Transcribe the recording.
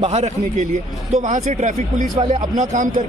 बाहर रखने के लिए, तो वहाँ से ट्रैफिक पुलिस वाले अपना काम।